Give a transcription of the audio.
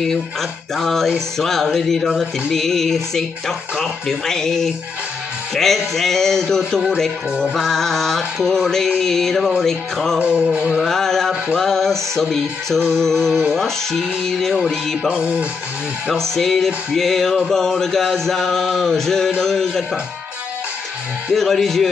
Matin et soir, le dit dans la télé, c'est encore plus vrai. J'étais de tous les combats, collé devant l'écran, à la poisse au mytho, en Chine et au Liban, lancer des pierres au bord de Gaza, je ne regrette pas. Des religieux.